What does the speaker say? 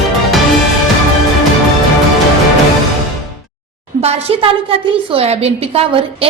बार्शी तालुक्यातील सोयाबीन पिकावर.